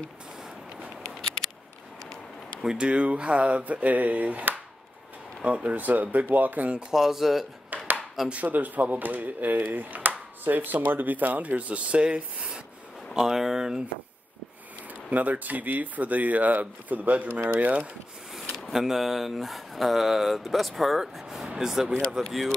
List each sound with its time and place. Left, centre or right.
1.0 s a sound: centre
2.6 s speech: centre
6.9 s speech: centre
7.7 s a sound: right
8.3 s speech: right
13.1 s speech: centre
15.0 s speech: right
18.7 s speech: centre